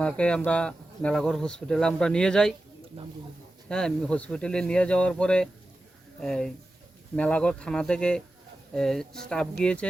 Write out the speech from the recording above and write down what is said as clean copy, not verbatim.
ওনাকে আমরা মেলাঘর হসপিটালে আমরা নিয়ে যাই। হ্যাঁ, হসপিটালে নিয়ে যাওয়ার পরে মেলাঘর থানা থেকে স্টাফ গিয়েছে।